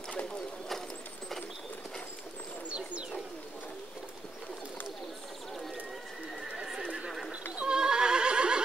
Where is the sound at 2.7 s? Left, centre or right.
Right.